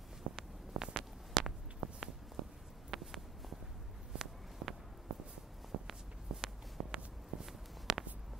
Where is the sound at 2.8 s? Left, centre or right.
Centre.